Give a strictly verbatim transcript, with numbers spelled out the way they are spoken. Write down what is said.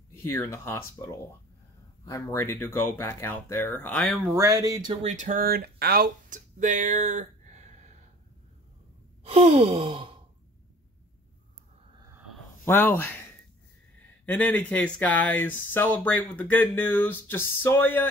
Here in the hospital. I'm ready to go back out there. I am ready to return out there. Well, in any case, guys, celebrate with the good news. Jasoya